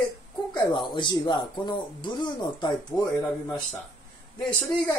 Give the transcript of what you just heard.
今回はおじいはこのブルーのタイプを選びました。で、それ以外